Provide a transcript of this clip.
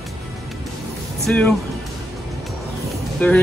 2, 3.